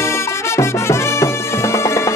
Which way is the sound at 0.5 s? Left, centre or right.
Left.